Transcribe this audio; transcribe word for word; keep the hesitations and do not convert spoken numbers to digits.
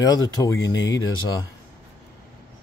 The other tool you need is a